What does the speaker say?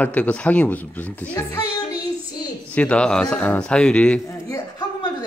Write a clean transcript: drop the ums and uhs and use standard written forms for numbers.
할 때 그 상이 무슨 뜻이에요? 사유리 씨. 씨다. 아, 사유리. 예, 한국말도.